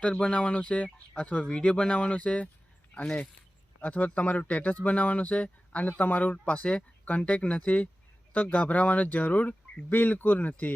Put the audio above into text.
બનાવવાનું છે અથવા વિડીયો બનાવવાનો છે અને અથવા તમારું સ્ટેટસ બનાવવાનું છે અને તમારું પાસે કન્ટેક્ટ નથી, તો ગભરાવાની જરૂર બિલકુલ નથી.